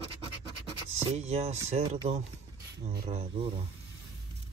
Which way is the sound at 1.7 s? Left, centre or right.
Centre.